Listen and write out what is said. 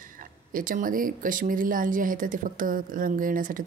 याच्यामध्ये काश्मीरी लाल जे आहे तर ते फक्त रंग येण्यासाठी.